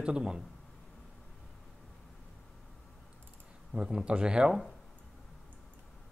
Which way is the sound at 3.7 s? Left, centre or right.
Centre.